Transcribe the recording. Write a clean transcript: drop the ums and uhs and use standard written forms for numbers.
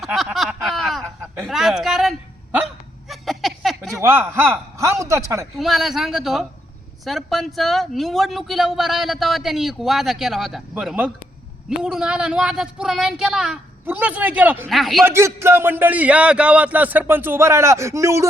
राजकारण. हा? म्हणजे वा, हा हा मुद्दा छान आहे. तुम्हाला सांगतो, सरपंच निवडणुकीला उभा राहिला तेव्हा त्यांनी एक वादा केला होता. बरं, मग? निवडून आला आणि वादाच पुरा नाही केला. पूर्णच नाही केलं? नाही. बघितलं मंडळी, या गावातला सरपंच उभा राहिला, निवडून.